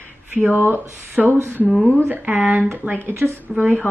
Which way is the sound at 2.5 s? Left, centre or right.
Right.